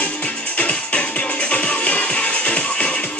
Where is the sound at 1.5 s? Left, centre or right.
Left.